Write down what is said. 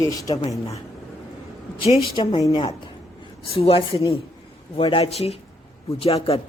ज्येष्ठ महिना. ज्येष्ठ महिन्यात सुवासिनी वडाची पूजा करतात.